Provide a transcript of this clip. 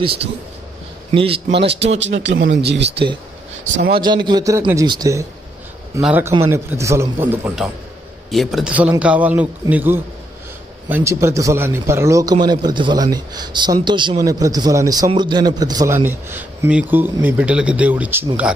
జీవిస్తూ మన ఇష్టం వచ్చినట్లు మనం జీవిస్తే, సమాజానికి వ్యతిరేకంగా జీవిస్తే నరకం అనే ప్రతిఫలం పొందుకుంటాం. ఏ ప్రతిఫలం కావాలి నీకు? మంచి ప్రతిఫలాన్ని, పరలోకం అనే ప్రతిఫలాన్ని, సంతోషం అనే ప్రతిఫలాన్ని, సమృద్ధి అనే ప్రతిఫలాన్ని మీకు మీ బిడ్డలకి దేవుడిచ్చును గాక.